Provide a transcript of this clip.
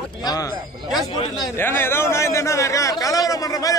ஏங்க ஏதாவது ஒண்ணா இந்த என்ன கலவரம் பண்ற மாதிரி.